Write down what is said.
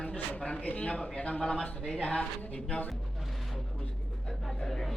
శుభ్రం యజ్ఞోపవేదం బలమస్తు తేజః.